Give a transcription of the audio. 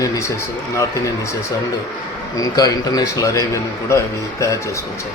Dishes, North Indian dishes and ఇంకా international Arabian కూడా ఇవి తయారు చేసుకోవచ్చు.